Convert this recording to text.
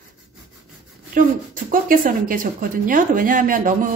좀 두껍게 써는 게 좋거든요. 왜냐하면 너무